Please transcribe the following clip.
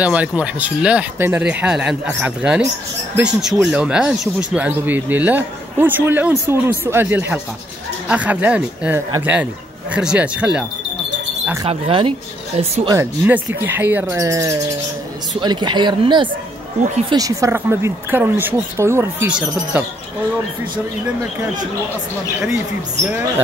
السلام عليكم ورحمة الله. حطينا الرحال عند الأخ عبد الغني باش نتولعوا معاه، نشوفوا شنو عنده بإذن الله، ونتولعوا ونسولوا السؤال ديال الحلقة. اخ عبد العاني، عبد العاني خرجات خلاها. اخ عبد الغني، السؤال الناس اللي كيحير، السؤال اللي كيحير الناس هو كيفاش يفرق ما بين الذكر والنشوة في طيور الفيشر بالضبط. طيور الفيشر الا ما كانش هو أصلا حريفي بزاف.